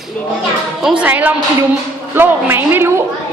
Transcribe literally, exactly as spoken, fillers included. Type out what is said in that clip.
สงสัยเราอยู่โลกไหนไม่รู้